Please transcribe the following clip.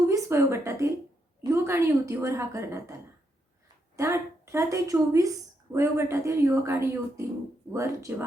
24 वयोगटातील युवक आणि युवतीवर हा करण्यात आला. त्या 18 ते 24 वयोगटातील युवक आणि युवतींवर जेव्हा